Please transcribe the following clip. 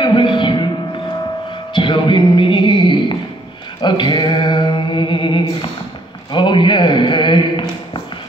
With you till we meet again. Oh yeah.